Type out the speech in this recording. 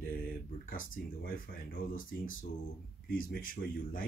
Broadcasting the Wi-Fi and all those things. So please make sure you like.